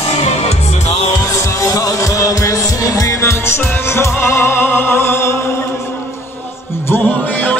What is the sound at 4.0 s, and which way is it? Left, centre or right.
Music, left.